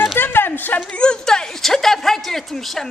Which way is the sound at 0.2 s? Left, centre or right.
Left.